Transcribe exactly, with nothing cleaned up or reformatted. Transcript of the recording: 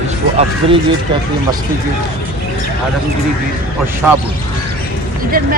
इसको अकबरी गेट कहते हैं, मस्ती गेट, आलमगिरी गेट और शाहपुर। इधर।